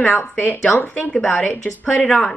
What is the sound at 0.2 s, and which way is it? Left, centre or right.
Speech, left.